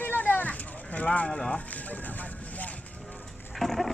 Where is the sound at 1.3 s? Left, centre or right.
Centre.